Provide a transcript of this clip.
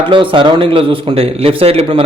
లో సరౌండింగ్లో చూసుకుంటే లెఫ్ట్ సైడ్లో ఇప్పుడు.